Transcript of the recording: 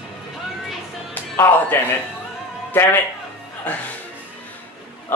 Oh, damn it. Damn it.